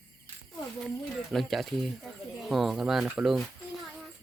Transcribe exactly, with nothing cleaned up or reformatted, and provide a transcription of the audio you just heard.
หลังจากที่ ห่อกันมานะปะลุง